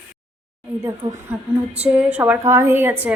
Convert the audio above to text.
এই দেখো এখন হচ্ছে সবার খাওয়া হয়ে গেছে।